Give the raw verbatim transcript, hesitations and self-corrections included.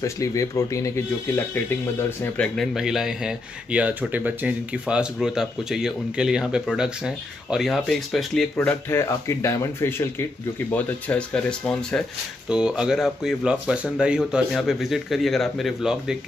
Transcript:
Specially वे protein है कि जो कि लैक्टेटिंग मदर्स हैं, प्रेग्नेंट महिलाएं हैं या छोटे बच्चे हैं जिनकी फास्ट ग्रोथ आपको चाहिए, उनके लिए यहाँ पे प्रोडक्ट्स हैं। और यहाँ पे स्पेशली एक प्रोडक्ट है आपकी diamond facial kit, जो कि बहुत अच्छा इसका रिस्पॉन्स है। तो अगर आपको ये व्लॉग पसंद आई हो तो आप यहाँ पे विजिट करिए। अगर आप मेरे व्लॉग देख के।